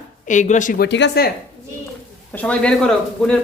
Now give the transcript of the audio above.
এইগুলো শিখবো, ঠিক আছে? তো সবাই বের করো গুণের।